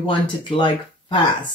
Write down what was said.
Want it like fast.